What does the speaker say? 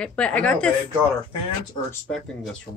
But I got this. Babe, God, our fans are expecting this from.